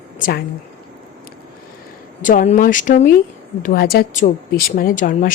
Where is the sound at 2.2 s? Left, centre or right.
Left.